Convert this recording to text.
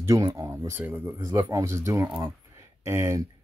Dueling arm. Let's say his left arm is his dueling arm, and